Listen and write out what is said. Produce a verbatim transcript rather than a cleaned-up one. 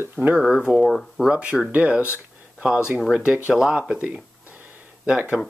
Nerve or ruptured disc causing radiculopathy. That